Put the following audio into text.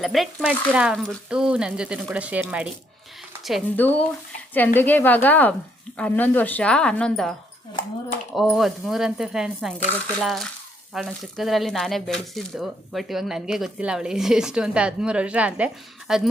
Celebrate ಮಾಡ್ತೀರಾ ಅಂದ್ಬಿಟ್ಟು ನನ್ನ ಜೊತೆನೂ ಕೂಡ ಶೇರ್ ಮಾಡಿ. ಚಂದುಗೆ ಇವಾಗ 11 ವರ್ಷ. 11, ಓ 13 ಅಂತೆ ಫ್ರೆಂಡ್ಸ್. ನನಗೆ ಗೊತ್ತಿಲ್ಲ, ಅವಳನ್ನ ಚಿಕ್ಕದ್ರಲ್ಲಿ ನಾನೇ ಬೆಳೆಸಿದ್ದು. ಬಟ್ ಇವಾಗ ನನಗೆ ಗೊತ್ತಿಲ್ಲ ಅವಳು ಎಷ್ಟು ಅಂತ. 13 ವರ್ಷ ಅಂತೆ.